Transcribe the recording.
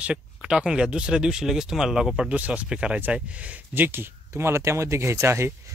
टाकून घ्या. दुसऱ्या दिवशी लगेच तुम्हाला लागोपाठ दुसरा स्प्रे करायचा आहे, जे की तुम्हाला त्यामध्ये घ्यायचं आहे.